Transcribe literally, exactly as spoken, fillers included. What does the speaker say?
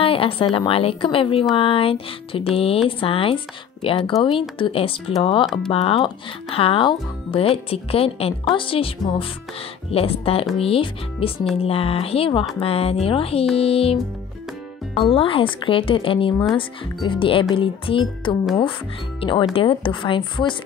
Assalamualaikum everyone. Today, science, we are going to explore about how bird, chicken and ostrich move. Let's start with Bismillahirrahmanirrahim. Allah has created animals with the ability to move in order to find foods.